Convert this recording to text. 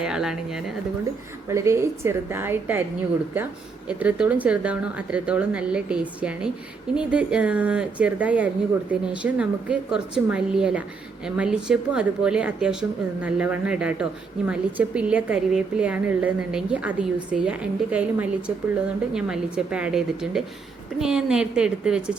ആളാണ് ഞാൻ. അതുകൊണ്ട് വളരെ ചെറുതായിട്ട് അരിഞ്ഞു കൊടുക്കുക. എത്രത്തോളം ചെറുതാവണോ അത്രത്തോളം നല്ല ടേസ്റ്റിയാണ്. ഇനി ഇത് ചെറുതായി അരിഞ്ഞു കൊടുത്തതിന് ശേഷം നമുക്ക് കുറച്ച് മല്ലിയില, മല്ലിച്ചപ്പും അതുപോലെ അത്യാവശ്യം നല്ലവണ്ണം ഇടാം കേട്ടോ. ഇനി മല്ലിച്ചപ്പില്ല കരിവേപ്പിലയാണ് ഉള്ളതെന്നുണ്ടെങ്കിൽ അത് യൂസ് ചെയ്യുക. എന്റെ കയ്യിൽ മല്ലിച്ചപ്പ് ഉള്ളതുകൊണ്ട് ഞാൻ മല്ലിച്ചപ്പ് ആഡ് ചെയ്തിട്ടുണ്ട്. പിന്നെ ഞാൻ നേരത്തെ എടുത്ത് വെച്ച